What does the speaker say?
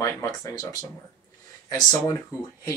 Might muck things up somewhere. As someone who hates